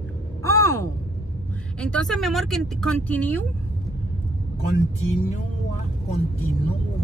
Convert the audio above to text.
Oh. Entonces, mi amor, continue. Continúa, continúa.